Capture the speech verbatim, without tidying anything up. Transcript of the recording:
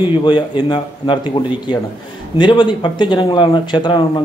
രൂപ എന്ന് നടത്തിക്കൊണ്ടിരിക്കുകയാണ്. നിരവധി ഭക്തജനങ്ങളാണ് ക്ഷേത്രാങ്കണം.